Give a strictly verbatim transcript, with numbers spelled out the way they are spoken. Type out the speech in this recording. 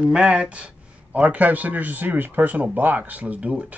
Matt, Archive Signature Series personal box. Let's do it.